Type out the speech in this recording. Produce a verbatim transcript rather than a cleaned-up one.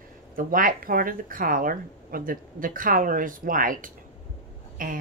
The white part of the collar, or the, the collar is white.